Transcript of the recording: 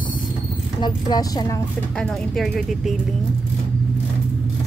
Nag-class siya ng interior detailing.